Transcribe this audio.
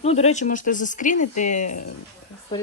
Ну, до речі, можете заскрінити.